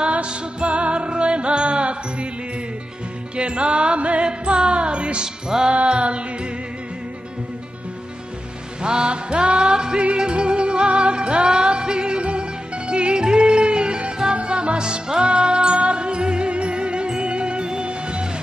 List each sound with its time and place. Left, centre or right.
0.1 s music: right
3.3 s music: right
5.5 s music: centre
5.9 s mantra: right
8.8 s music: right